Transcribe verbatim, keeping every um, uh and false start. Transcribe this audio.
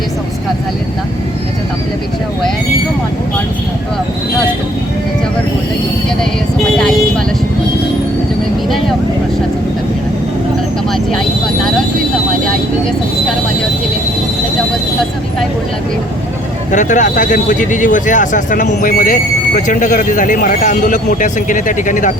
जे संस्कार झालेत ना, त्याच्यात आपल्यापेक्षा वयाने जो माणूस माणूस मोठा मोठा असतो त्याच्यावर बोलणं योग्य नाही असं माझ्या आईने मला शिकवलं. त्याच्यामुळे मी नाही या प्रश्नाचं उत्तर देणार, कारण का माझी आई नाराज होईल ना. माझ्या आईने जे संस्कार माझ्यावर केले त्याच्यावर कसं मी काय बोलणार ते. खरं तर आता गणपती दिवस आहे, असं असताना मुंबईमध्ये प्रचंड गर्दी झाली. मराठा आंदोलक मोठ्या संख्येने त्या ठिकाणी दाखल.